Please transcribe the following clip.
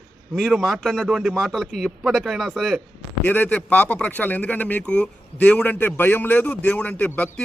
మీరు మాట్లాడినటువంటి మాటలకి ఇప్పటికైనా సరే ఏదైతే పాప ప్రక్షాళన, ఎందుకంటే మీకు దేవుడంటే భయం లేదు, దేవుడంటే భక్తి.